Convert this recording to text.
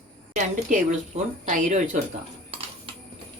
2 table spoon തൈര് ഒഴിച്ചു കൊടുക്കാം.